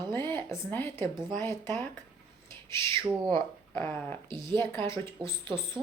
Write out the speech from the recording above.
Але, знаєте, буває так, що є, кажуть, у стосунках.